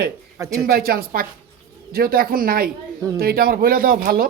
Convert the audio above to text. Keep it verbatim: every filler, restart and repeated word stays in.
আচ্ছা, in by chance পাক যেহেতু এখন নাই, তো এটা আমার বলে দেওয়া ভালো।